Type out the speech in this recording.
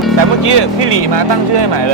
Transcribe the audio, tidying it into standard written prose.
แต่เมื่อกี้พี่หลีมาตั้งชื่อให้ใหม่เลย